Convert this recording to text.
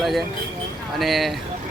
છે અને.